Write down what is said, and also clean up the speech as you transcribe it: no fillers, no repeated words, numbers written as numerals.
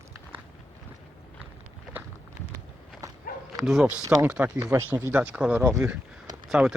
Dużo wstąg takich właśnie widać kolorowych. Cały